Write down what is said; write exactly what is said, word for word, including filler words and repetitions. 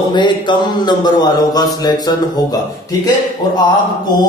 में कम नंबर वालों का सिलेक्शन होगा, ठीक है। और आपको।